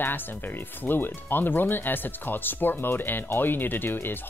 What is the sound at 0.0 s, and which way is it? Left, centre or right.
Speech, left.